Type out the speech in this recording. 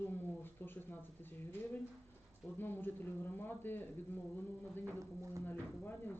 Суму 116 тисяч гривень. Одному жителю громади відмовлено у наданні допомоги на лікування у